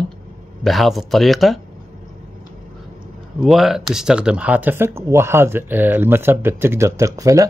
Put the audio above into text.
بهذه الطريقة وتستخدم هاتفك، وهذا المثبت تقدر تقفله.